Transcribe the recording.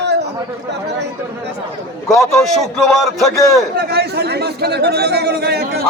গত শুক্রবার থেকে।